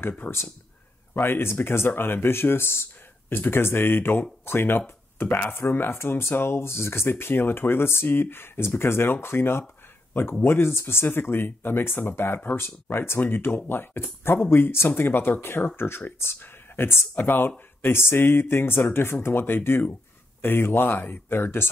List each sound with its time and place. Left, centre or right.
0.2 s speech: left